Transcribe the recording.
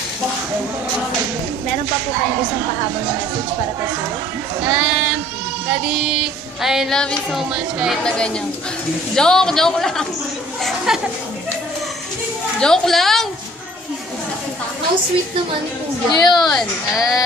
Meron pa po kayong gustong pahabol na message para kay Sir? Daddy, I love you so much kahit na ganyan. Joke! Joke lang! Joke lang! How sweet naman ni Kuya. Yun.